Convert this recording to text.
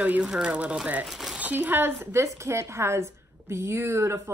Show you her a little bit. This kit has beautiful